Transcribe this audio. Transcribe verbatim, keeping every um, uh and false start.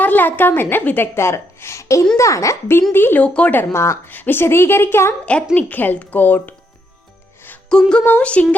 ലാക്കാമെന്ന് വിദഗ്ധർ. എന്താണ് ബിന്ദി ലൂക്കോഡെർമ? വിശദീകരിക്കാം ethnic health coat. കുങ്കുമവും.